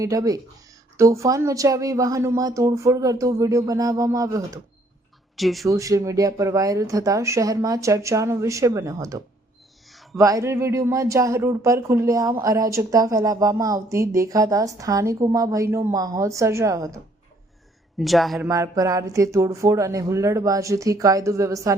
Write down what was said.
ઢબે તોફાન મચાવી વાહનોમાં તોડફોડ કરતો વિડીયો બનાવવામાં આવ્યો હતો, જે સોશિયલ મીડિયા પર વાયરલ થતા શહેરમાં ચર્ચાનો વિષય બન્યો હતો. વાયરલ વિડીયોમાં જાહેર રોડ પર ખુલ્લેઆમ અરાજકતા ફેલાવવામાં આવતી દેખાતા સ્થાનિકોમાં ભયનો માહોલ સર્જાયો હતો. જાહેર માર્ગ પર આ રીતે તોડફોડ અને હુલ્લડબાજીથી કાયદો વ્યવસ્થા.